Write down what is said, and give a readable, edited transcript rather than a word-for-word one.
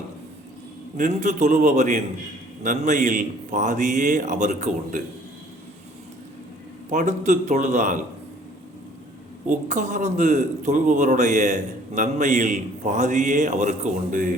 நின்று தொழுபவரின் நன்மையில் பாதியே அவருக்கு உண்டு. படுத்து தொழுதால் உட்கார்ந்து தொழுபவருடைய நன்மையில் பாதியே அவருக்கு உண்டு.